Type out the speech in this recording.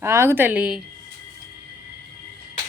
ఆగు తల్లీ.